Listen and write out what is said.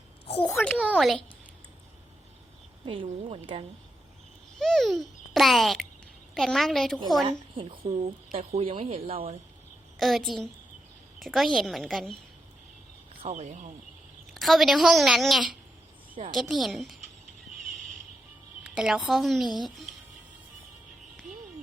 ครูโคตรโง่เลย ไม่รู้เหมือนกัน แปลก แปลกมากเลยทุกคน เห็นละเห็นครู แต่ครูยังไม่เห็นเราเลย เออจริงคือก็เห็นเหมือนกัน เข้าไปในห้อง เข้าไปในห้องนั้นไง ใช่ เก็ตเห็น แต่เราเข้าห้องนี้